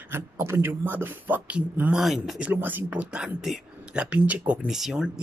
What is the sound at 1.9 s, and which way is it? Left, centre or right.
Speech, centre.